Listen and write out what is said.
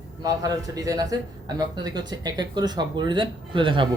মালহারের হচ্ছে ডিজাইন আছে। আমি আপনাদেরকে হচ্ছে এক এক করে সবগুলো ডিজাইন খুলে দেখাবো।